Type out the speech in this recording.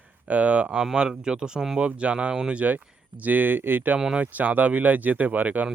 আমার যত সম্ভব জানা অনুযায়ী যে এইটা মনে হয় চাঁদা বিলায় যেতে পারে, কারণ।